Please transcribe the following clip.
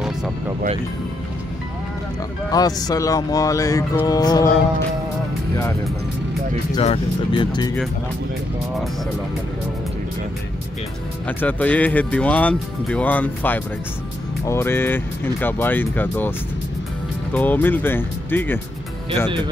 दोस्त आपका भाई। अस्सलाम वालेकुम, क्या हाल है भाई? ठीक ठाक, तबीयत ठीक है? अस्सलाम वालेकुम, ठीक है। अच्छा, तो ये है दीवान फाइब्रिक्स और ये इनका भाई, इनका दोस्त। तो मिलते हैं, ठीक है, जाते हैं।